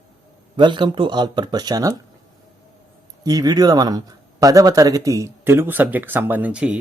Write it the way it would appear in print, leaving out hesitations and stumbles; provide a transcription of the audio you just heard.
Welcome to all purpose channel. ఈ వీడియోలో మనం 10వ తరగతి తెలుగు సబ్జెక్ట్కి సంబంధించి